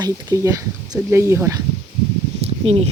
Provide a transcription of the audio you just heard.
Ягідки є. Це для Ігора. Він їх